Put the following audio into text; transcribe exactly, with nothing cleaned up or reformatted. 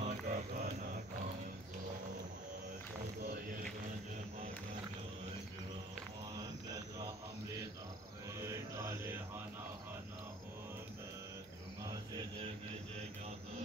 Kakana Kanso Shoto Yesun Juma Kanyo Juro Om Pedra Amrita Dali Hana Hana Hom Duma Se Je Ne Je Kya.